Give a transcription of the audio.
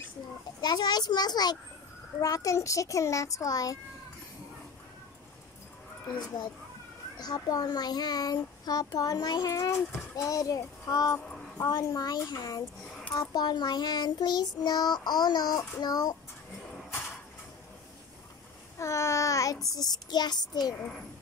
That's why it smells like rotten chicken, that's why. Please, but hop on my hand, hop on my hand, better hop on my hand, hop on my hand, please. No, oh no, no. Ah, it's disgusting.